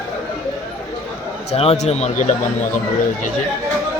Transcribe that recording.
చాలా వచ్చిన మార్కెట్లో బండ్లు మాత్రం టుడే వచ్చేసి.